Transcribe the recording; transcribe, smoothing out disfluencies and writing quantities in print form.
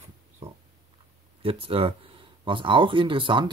So. Jetzt, was auch interessant